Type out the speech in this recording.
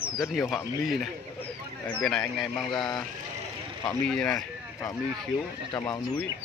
Rất nhiều họa mi này. Đây, bên này anh này mang ra họa mi như này, họa mi khiếu cà mau núi.